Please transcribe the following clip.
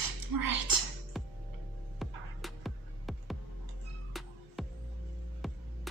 Right.